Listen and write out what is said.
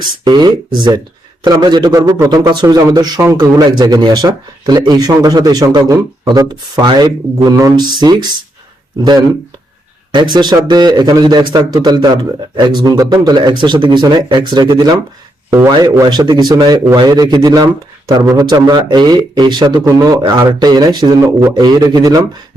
A Z। তাহলে আমরা যেটা করবো, প্রথম কাজ হবে যে আমাদের সংখ্যাগুলো এক জায়গায় নিয়ে আসা। তাহলে এই সংখ্যার সাথে এই সংখ্যা গুণ, অর্থাৎ 5 গুণন 6। দেন এক্স এর সাথে এখানে যদি এক্স থাকতো তাহলে তার এক্স গুণ করতাম, তাহলে এক্স এর সাথে কিছু নাই, এক্স রেখে দিলাম। ওয়াই, ওয়াই এর সাথে কিছু নাই, ওয়াই রেখে দিলাম। তারপর হচ্ছে আমরা এ, এর সাথে কোনো আরেকটা এ নাই, সেজন্য এ রেখে দিলাম।